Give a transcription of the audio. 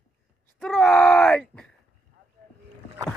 Strike!